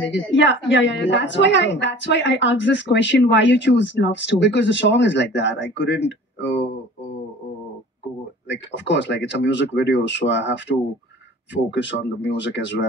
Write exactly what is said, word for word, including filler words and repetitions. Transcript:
Yeah, yeah, yeah, yeah. That's why I that's why I asked this question. Why you choose love story? Because the song is like that. I couldn't uh, uh, uh, go like, of course, like it's a music video, so I have to focus on the music as well.